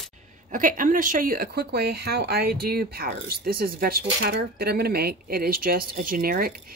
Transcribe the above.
Okay, I'm going to show you a quick way how I do powders. This is vegetable powder that I'm going to make. It is just a generic.